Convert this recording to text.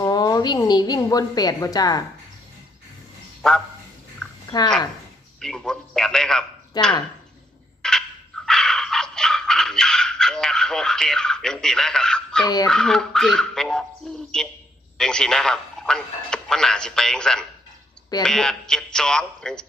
อ๋อ วิ่งนี่วิ่งบน 8 บ่จ้า ครับ ค่ะ วิ่งบน 8 เลยครับ จ้า 8 6 7 จังซี่นะครับ 8 6 7 8 7 จังซี่นะครับ มันน่าสิไปจังซั่น 8 6 8 7 2